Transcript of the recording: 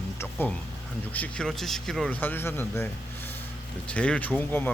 조금 한 60kg, 70kg를 사주셨는데 제일 좋은 것만.